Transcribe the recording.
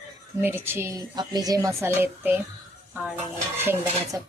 मिरची, आपले जे मसाले आहेत ते आणि शेंगदाण्याचं.